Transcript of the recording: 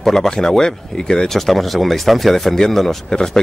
Por la página web y que de hecho estamos en segunda instancia defendiéndonos respecto.